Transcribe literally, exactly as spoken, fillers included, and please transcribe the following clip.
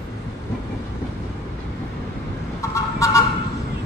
(no speech)